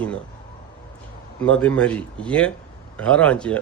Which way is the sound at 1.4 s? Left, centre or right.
Centre.